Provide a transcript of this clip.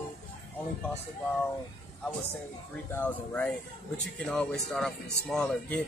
Only costs about, I would say, 3,000, right? But you can always start off with smaller. Get